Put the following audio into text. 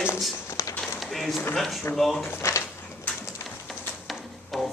8 is the natural log of